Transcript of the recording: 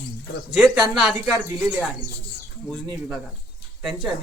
जे त्यांना अधिकार दिलेले आहेत मोजणी विभागात, त्यांचे.